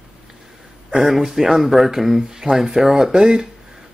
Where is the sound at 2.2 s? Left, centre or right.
Centre.